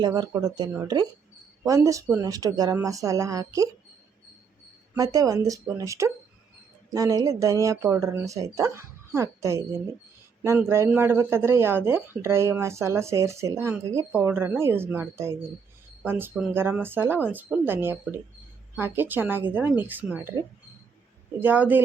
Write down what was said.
Flavour ಕೊಡುತ್ತೆ ನೋಡಿರಿ. 1 ಸ್ಪೂನಷ್ಟು ಗರಂ ಮಸಾಲ ಹಾಕಿ, ಮತ್ತು 1 ಸ್ಪೂನಷ್ಟು ನಾನಿಲ್ಲಿ ಧನಿಯಾ ಪೌಡ್ರನ್ನು ಸಹಿತ ಹಾಕ್ತಾಯಿದ್ದೀನಿ. ನಾನು ಗ್ರೈಂಡ್ ಮಾಡಬೇಕಾದ್ರೆ ಯಾವುದೇ ಡ್ರೈ ಮಸಾಲ ಸೇರಿಸಿಲ್ಲ, ಹಾಗಾಗಿ ಪೌಡ್ರನ್ನು ಯೂಸ್ ಮಾಡ್ತಾಯಿದ್ದೀನಿ. 1 ಸ್ಪೂನ್ ಗರಂ ಮಸಾಲ, 1 ಸ್ಪೂನ್ ಧನಿಯಾ ಪುಡಿ ಹಾಕಿ ಚೆನ್ನಾಗಿದ್ದನ್ನು ಮಿಕ್ಸ್ ಮಾಡಿರಿ. ಇದು ಯಾವುದೇ.